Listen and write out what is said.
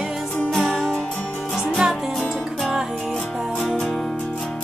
Now there's nothing to cry about.